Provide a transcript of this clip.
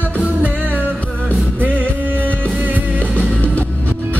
Will never end.